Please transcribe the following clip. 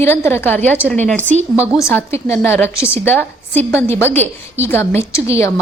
ನಿರಂತರ ಕಾರ್ಯಾಚರಣೆ ನಡೆಸಿ ಮಗು ಸಾತ್ವಿಕ್ನನ್ನ ರಕ್ಷಿಸಿದ ಸಿಬ್ಬಂದಿ ಬಗ್ಗೆ ಈಗ ಮೆಚ್ಚುಗೆಯ.